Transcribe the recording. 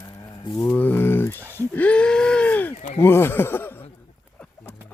우와, 씨. 우와.